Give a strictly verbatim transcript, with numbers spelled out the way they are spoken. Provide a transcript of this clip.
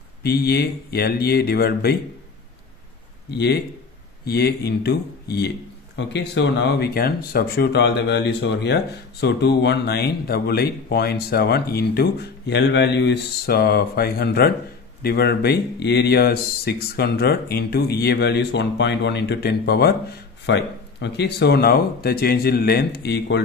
P A L A divided by A A into A. Okay, so now we can substitute all the values over here. So two one nine eight eight point seven into L value is uh, five hundred divided by area is six hundred into E A value is one point one into ten power five. Okay, so now the change in length equal